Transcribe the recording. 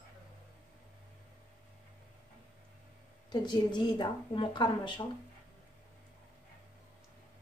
تتجي لذيذة ومقرمشه.